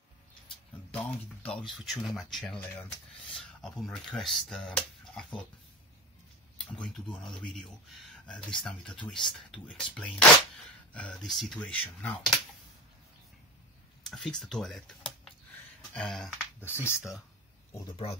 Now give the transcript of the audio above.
Dog is for tuning my channel, and upon request, I thought I'm going to do another video, this time with a twist, to explain this situation. Now, I fixed the toilet. The sister or the brother.